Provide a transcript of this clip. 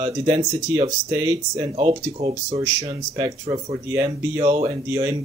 The density of states and optical absorption spectra for the MBO and the